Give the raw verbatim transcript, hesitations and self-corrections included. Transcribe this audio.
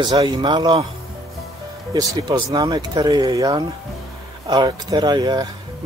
Zajímalo, jestli poznáme, který je Jan a která je.